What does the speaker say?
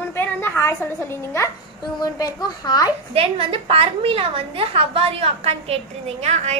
3 பேர் வந்து ஹாய் சொல்ல சொல்லியிருந்தீங்க. உங்க 3 பேருக்கும் ஹாய். தென் வந்து பர்மிளா வந்து how are you அக்கான்னு கேட்டிருந்தீங்க. ஐ